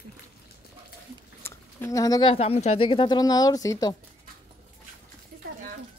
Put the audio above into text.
Dejando que está, muchacha, que está tronadorcito.